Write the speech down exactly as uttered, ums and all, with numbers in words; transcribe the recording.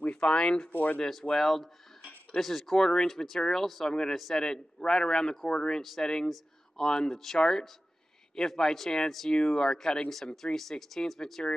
We find for this weld. This is quarter inch material, so I'm gonna set it right around the quarter inch settings on the chart. If by chance you are cutting some three sixteenths material,